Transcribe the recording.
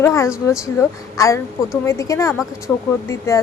হাঁসগুলো ছিল। আর প্রথমের দিকে না আমাকে ঠোকর দিতে।